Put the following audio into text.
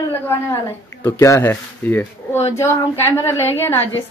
लगवाने वाला है। तो क्या है ये? वो जो हम कैमरा लेंगे ना, जिस।